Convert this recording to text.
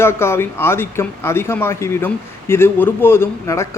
ஜ.வின் ஆதிக்கம் அதிகமாகிவிடும். இது ஒருபோதும் நடக்காது.